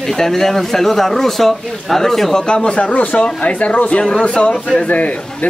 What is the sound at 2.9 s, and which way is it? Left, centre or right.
Speech, left.